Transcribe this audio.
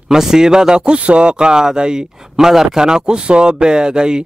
Masiibada ku soo qaaday, madarkana ku soo beegay.